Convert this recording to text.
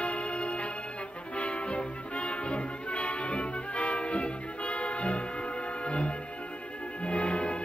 (no speech)